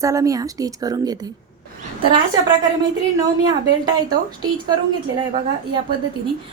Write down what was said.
चला मी हा स्टिच करून घेते. तर अशा प्रकारे मैत्रिणींनो मी हा बेल्ट आहे तो स्टिच करून घेतलेला आहे बघा या पद्धतीने.